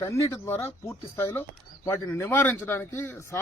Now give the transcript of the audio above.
అన్నిటి ద్వారా పూర్తి స్థాయిలో వాటిని నివారించడానికి.